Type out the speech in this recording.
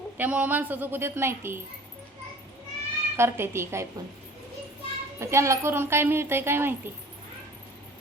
त्यामुळं माणसं जगू देत नाही ती, करते ती काय पण. तर त्यांना करून काय मिळतंय काय माहिती.